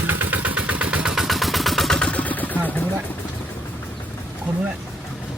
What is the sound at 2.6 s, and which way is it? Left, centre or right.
Speech, left.